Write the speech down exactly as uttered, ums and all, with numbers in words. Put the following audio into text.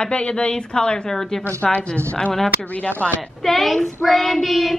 I bet you these colors are different sizes. I'm gonna have to read up on it. Thanks, Brandy.